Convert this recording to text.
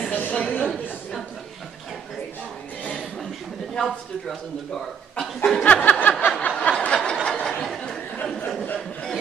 It helps to dress in the dark.